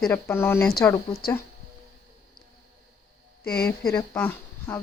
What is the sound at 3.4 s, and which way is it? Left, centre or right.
Speech, left.